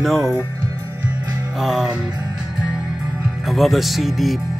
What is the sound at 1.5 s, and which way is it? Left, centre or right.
Music, centre.